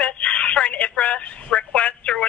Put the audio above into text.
For an IPRA request or